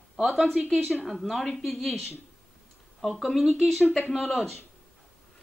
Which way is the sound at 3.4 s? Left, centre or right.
Centre.